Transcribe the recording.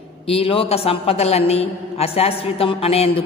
ఈ లోక సంపదలన్నీ అశాశ్వతం అనేందుకు.